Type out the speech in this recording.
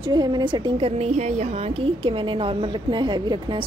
जो है मैंने सेटिंग करनी है यहाँ की कि मैंने नॉर्मल रखना है, हैवी रखना है।